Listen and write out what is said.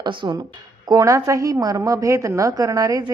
असून कोणाचाही मर्मभेद न करणारे जे.